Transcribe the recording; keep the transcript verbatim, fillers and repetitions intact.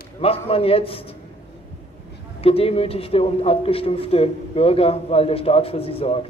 Macht man jetzt gedemütigte und abgestumpfte Bürger, weil der Staat für sie sorgt.